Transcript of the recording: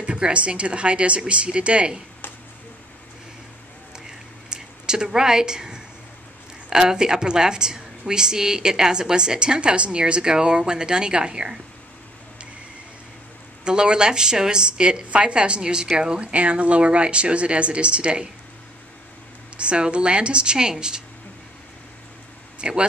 Progressing to the high desert we see today. To the right of the upper left, we see it as it was at 10,000 years ago, or when the D'ni got here. The lower left shows it 5,000 years ago, and the lower right shows it as it is today. So the land has changed. It was